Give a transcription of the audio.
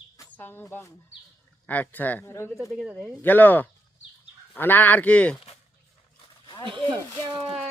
আচ্ছা, গেল। না আর কি?